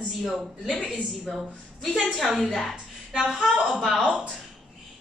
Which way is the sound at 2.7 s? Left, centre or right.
Centre.